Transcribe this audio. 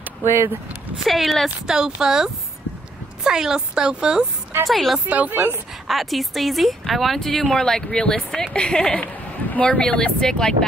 With Taylor Stofers. Taylor Stofers. Taylor Stofers. At T Steezy. I wanted to do more like realistic. More realistic, like.